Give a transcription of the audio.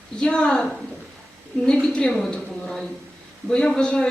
Я не підтримую таку мораль, бо я вважаю,